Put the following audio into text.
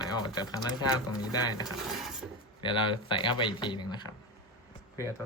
ออกจากทางด้านข้างตรงนี้ได้นะครับ เดี๋ยวเราใส่เข้าไปอีกทีหนึ่งนะครับ เพื่อทด